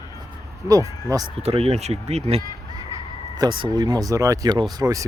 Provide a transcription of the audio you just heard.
Ну, у нас тут райончик бідний. Тесли і Мазераті, Rolls-Royce.